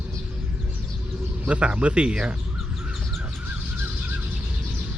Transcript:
เบอร์3เบอร์4ฮะ